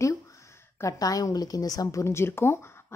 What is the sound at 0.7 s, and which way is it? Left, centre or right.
Speech, left.